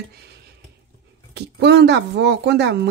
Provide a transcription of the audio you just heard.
Que quando a avó, quando a mãe.